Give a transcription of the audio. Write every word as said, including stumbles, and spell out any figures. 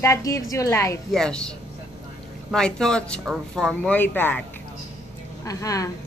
That gives you life. Yes. My thoughts are from way back. Uh-huh.